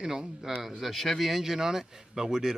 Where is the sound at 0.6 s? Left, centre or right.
Centre.